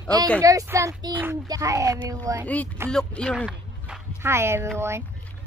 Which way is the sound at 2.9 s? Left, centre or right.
Centre.